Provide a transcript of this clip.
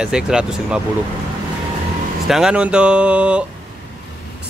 SX 150. Sedangkan untuk